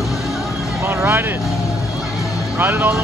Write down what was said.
Come on, ride it. Ride it all the